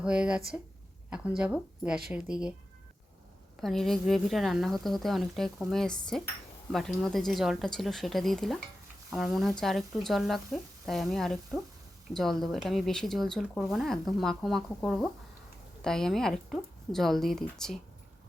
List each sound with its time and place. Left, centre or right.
0.0 s speech: centre
3.6 s speech: centre